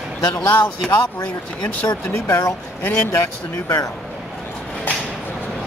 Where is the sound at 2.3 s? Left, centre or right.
Left.